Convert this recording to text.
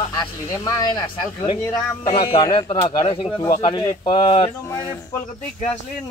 Asline main asal gelem nyirami. Tenagane sing dua kali lipat. Ya main pol ketiga asline.